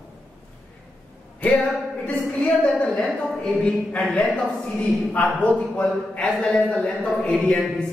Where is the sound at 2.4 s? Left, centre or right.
Centre.